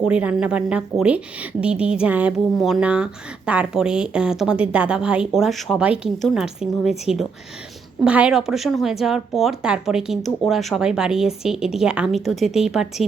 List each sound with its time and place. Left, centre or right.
0.0 s a woman's voice: centre